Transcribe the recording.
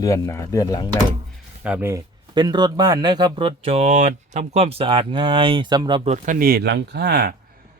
เลื่อนหน้าเลื่อนหลังได้ครับนี่เป็นรถบ้านนะครับ รถจอดทำความสะอาดง่ายสำหรับรถคันนี้หลังคา